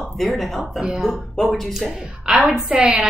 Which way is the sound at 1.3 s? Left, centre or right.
Centre.